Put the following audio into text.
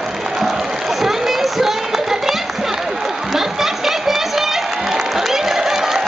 3連勝への立役者、増田千佳選手です。おめでとうございます。